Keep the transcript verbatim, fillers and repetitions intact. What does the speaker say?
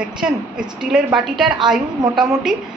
দেখছেন, ওই স্টিলের বাটিটার আয়ু মোটামুটি।